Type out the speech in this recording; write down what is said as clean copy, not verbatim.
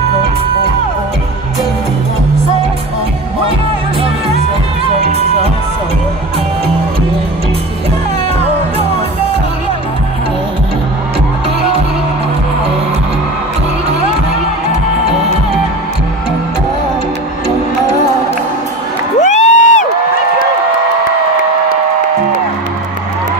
Go, oh, oh, take me on, on, on. Love you so, so, so, so. Yeah.